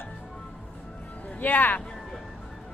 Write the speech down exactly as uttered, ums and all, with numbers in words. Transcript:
Yeah.